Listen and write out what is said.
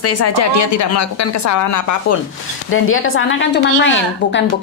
Stay saja, dia tidak melakukan kesalahan apapun. Dan dia ke sana kan cuma main, bukan.